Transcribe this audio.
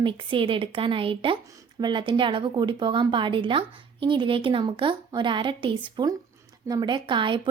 Mix ചെയ്തെടുക്കാനായിട്ട്. വെള്ളത്തിന്റെ അളവ് കൂടി പോകാൻ പാടില്ല. ഇനി ഇതിലേക്ക് നമുക്ക് ഒരു അര ടീസ്പൂൺ നമ്മുടെ കായപ്പൊടി.